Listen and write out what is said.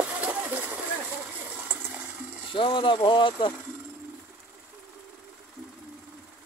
Chama da bota.